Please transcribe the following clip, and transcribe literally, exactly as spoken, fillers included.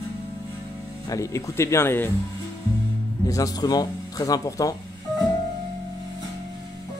Allez, écoutez bien les, les instruments, très importants.